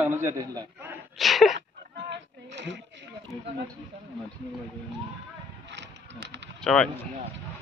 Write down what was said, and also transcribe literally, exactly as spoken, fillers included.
जाबाय।